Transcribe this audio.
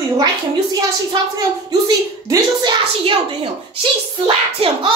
Like him. You see how she talked to him? Did you see how she yelled at him? She slapped him.